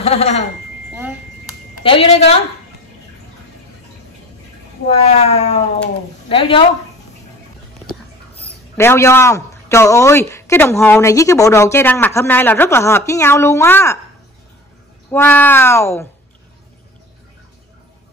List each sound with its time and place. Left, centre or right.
0.0 s speech: left
1.8 s speech: left
4.8 s speech: left
8.7 s speech: centre
15.0 s speech: centre